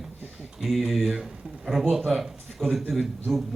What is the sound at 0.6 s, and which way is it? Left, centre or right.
A man's voice, centre.